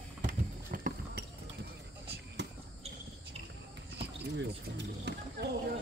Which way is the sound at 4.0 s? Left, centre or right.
Right.